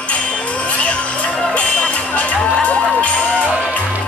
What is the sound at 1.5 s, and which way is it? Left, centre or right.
Music, left.